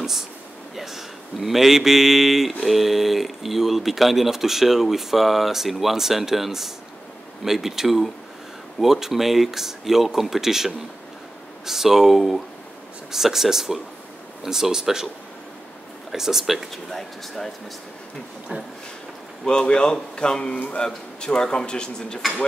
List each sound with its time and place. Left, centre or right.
0.7 s speech: centre
16.1 s speech: centre
18.5 s a sound: right
19.4 s speech: centre